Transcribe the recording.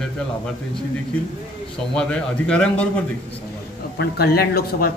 त्या लाभार्थ्यांशी देखील संवाद आहे, अधिकाऱ्यांबरोबर देखील संवाद आहे. पण कल्याण लोकसभा.